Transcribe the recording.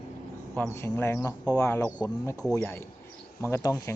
ความแข็งแรงเนาะเพราะว่าเราขนแมคโครใหญ่ มันก็ต้องแข็ง